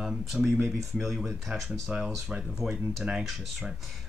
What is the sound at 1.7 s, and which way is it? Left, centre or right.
Speech, centre.